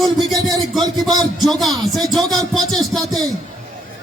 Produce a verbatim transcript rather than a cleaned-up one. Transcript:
ব্রিগেডের গোলকিপার যোগা, সেই যোগার প্রচেষ্টাতে।